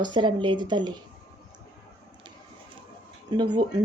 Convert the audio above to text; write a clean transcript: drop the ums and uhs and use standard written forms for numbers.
అవసరం లేదు తల్లి. నువ్వు.